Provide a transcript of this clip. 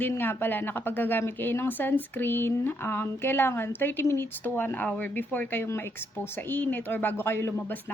Din nga pala na kapag gagamit kayo ng sunscreen, kailangan 30 minutes to 1 hour before kayong ma-expose sa init or bago kayo lumabas ng